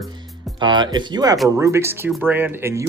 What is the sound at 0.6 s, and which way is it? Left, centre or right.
Speech, centre.